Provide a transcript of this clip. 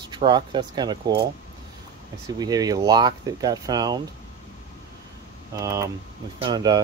Truck. That's kind of cool. I see we have a lock that got found. We found a